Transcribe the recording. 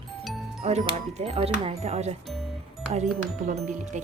Arı var bir de. Arı nerede? Arı. Arıyı bulalım birlikte.